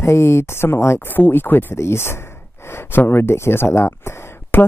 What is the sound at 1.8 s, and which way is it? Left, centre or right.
Speech, left.